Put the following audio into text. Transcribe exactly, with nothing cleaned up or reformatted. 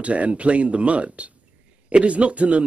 And play in the mud. It is not an